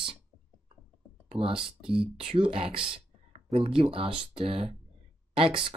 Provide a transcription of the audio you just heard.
Plus d2x will give us the x.